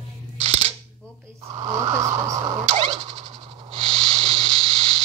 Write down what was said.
Vou para esse work.